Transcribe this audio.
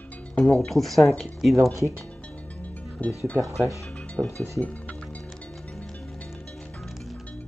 On en retrouve 5 identiques, des super fraîches, comme ceci.